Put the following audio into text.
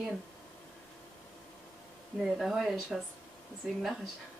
Nee, da heule ich fast. Deswegen lache ich.